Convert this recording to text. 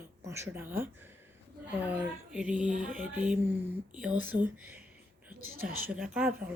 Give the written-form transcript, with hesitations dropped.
500 টাকা। আর এটি ইয়সু হচ্ছে 400 টাকা। আর।